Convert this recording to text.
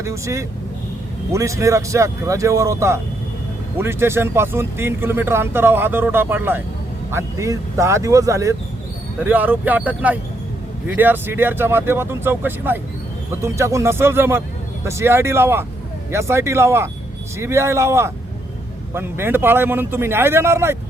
दिवशी पोलीस निरीक्षक रजेवर होता. पोलीस स्टेशन पासून 3 किलोमीटर अंतरावर हा दरोडा पडलाय आणि 10 दिवस झालेत तरी आरोपी अटक नाही. VDR CDRच्या माध्यमातून चौकशी नाही. मग तुमच्याकडून नसेल जमत तर CID लावा, SIT लावा, CBI लावा, पण मेंढपाळ आहे म्हणून तुम्ही न्याय देणार नाहीत.